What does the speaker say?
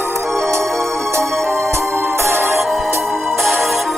(no speech)